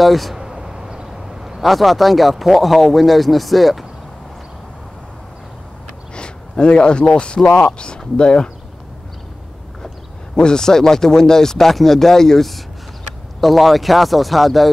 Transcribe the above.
That's what I think of, porthole windows in the ship. And they got those little slops there. Was it shaped like the windows back in the day? A lot of castles had those.